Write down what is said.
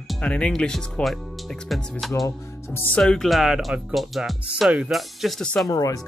And in English, it's quite expensive as well. So I'm so glad I've got that. So that, just to summarize,